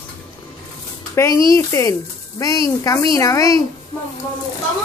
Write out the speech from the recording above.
Ven, Ethan. Ven, camina, ven. Vamos, vamos, vamos.